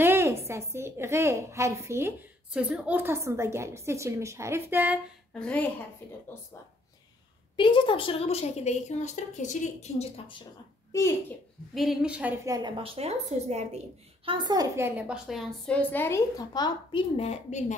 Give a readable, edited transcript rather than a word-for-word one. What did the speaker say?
Ğ səsi, Ğ hərfi sözün ortasında gəlir. Seçilmiş hərf də Ğ hərfidir dostlar. Birinci tapşırığı bu şəkildə yekunlaşdırıb keçirik ikinci tapşırığa. Deyir ki, verilmiş hərflərlə başlayan sözlər deyin. Hansı hərflərlə başlayan sözləri tapa bilmədik?